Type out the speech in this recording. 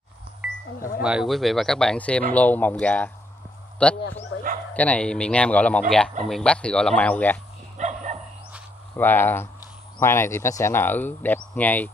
Mời quý vị và các bạn xem lô mồng gà Tết. Cái này miền Nam gọi là mồng gà, còn miền Bắc thì gọi là mào gà. Và hoa này thì nó sẽ nở đẹp ngay.